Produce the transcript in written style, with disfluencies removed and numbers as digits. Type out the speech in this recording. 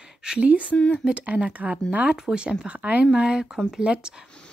Schließen mit einer geraden Naht, wo ich einfach einmal komplett